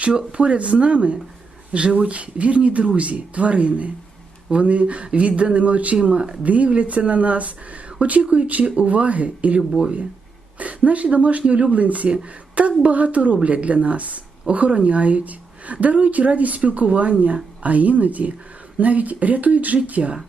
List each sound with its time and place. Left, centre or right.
0.3 s a woman's voice: right
9.6 s speech: right
10.6 s a woman's voice: right